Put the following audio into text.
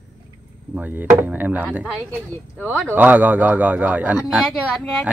Mời gì đây mà em làm đi. Anh thấy cái gì? Đũa. Rồi, anh nghe chưa, anh nghe.